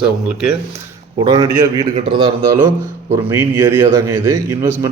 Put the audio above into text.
உங்களுக்கு உடனடியாக வீடு கட்டுறதா இருந்தாலும் ஒரு மெயின் ஏரியா தாங்க இது. இன்வெஸ்ட்மெண்ட்.